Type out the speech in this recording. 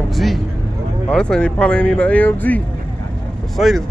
Oh, this ain't probably ain't even an AMG. Mercedes.